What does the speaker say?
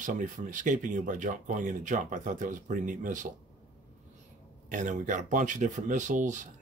Somebody from escaping you by going in a jump. I thought that was a pretty neat missile. And then we've got a bunch of different missiles.